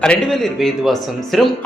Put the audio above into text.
2025వ సంవత్సరం.